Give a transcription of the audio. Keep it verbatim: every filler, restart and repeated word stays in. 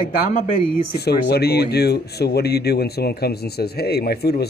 Like that, I'm a very easy person So what do you going. do? So what do you do when someone comes and says, "Hey, my food was